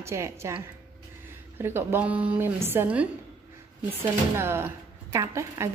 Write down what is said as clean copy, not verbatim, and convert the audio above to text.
ចែកចាឬក៏បងមានម៉ាស៊ីនកាត់ឲ្យ។